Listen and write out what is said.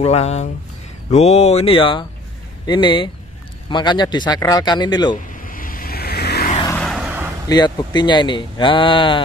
Pulang. Loh, ini ya. Ini makanya disakralkan ini loh. Lihat buktinya ini. Nah.